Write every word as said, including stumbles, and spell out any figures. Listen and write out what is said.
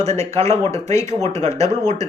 തന്നെ കള്ളവോട്ട്, ഫേക്ക് വോട്ടുകൾ, ഡബിൾ വോട്ടുകൾ.